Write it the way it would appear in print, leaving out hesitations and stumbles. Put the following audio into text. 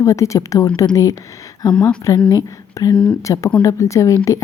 చెప్తూ ఉంటుంది. అమ్మ ఫ్రెండ్ చెప్పకుండా పిలిచావేంటి?